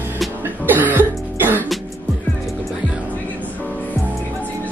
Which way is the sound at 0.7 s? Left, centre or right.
Right.